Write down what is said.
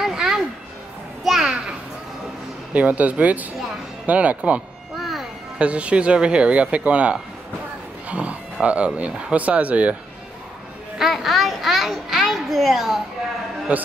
I'm Dad. You want those boots? Yeah. No, no, no, come on. Why? Because your shoes are over here. We got to pick one out. Uh-oh, Lena. What size are you? I girl. What